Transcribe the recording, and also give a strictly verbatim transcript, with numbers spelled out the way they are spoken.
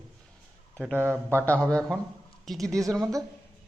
তো এটা বাটা হবে এখন। কি কি দিয়েছে এর মধ্যে?